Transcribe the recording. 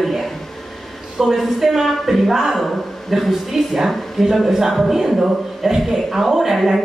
Con el sistema privado de justicia, que es lo que está poniendo, es que ahora la